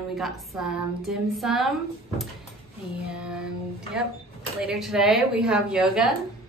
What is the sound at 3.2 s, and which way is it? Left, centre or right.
Speech, centre.